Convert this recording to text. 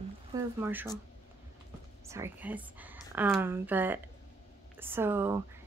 Move, Marshall. Sorry, guys. But so.